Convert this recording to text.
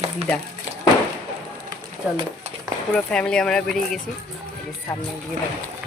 দিদা। চলো পুরো ফ্যামিলি আমরা বেরিয়ে গেছি। এই যে সামনে দিয়ে।